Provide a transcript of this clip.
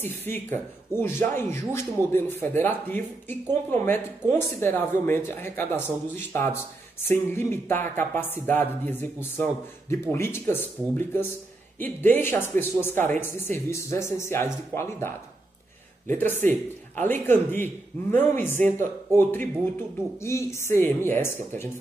Intensifica o já injusto modelo federativo e compromete consideravelmente a arrecadação dos estados, sem limitar a capacidade de execução de políticas públicas e deixa as pessoas carentes de serviços essenciais de qualidade. Letra C. A Lei Kandir não isenta o tributo do ICMS, que é o que a gente